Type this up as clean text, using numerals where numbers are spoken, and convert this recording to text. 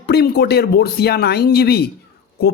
Supreme কোর্টের বর্ষিয়ান আইনজীবী।